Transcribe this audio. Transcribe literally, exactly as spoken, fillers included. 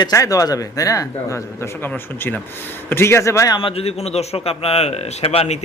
চাই দেওয়া যাবে, তাই না? দেওয়া যাবে। দর্শক, আমরা শুনছিলাম। তো ঠিক আছে ভাই, আমার যদি কোনো দর্শক আপনার সেবা নিতে।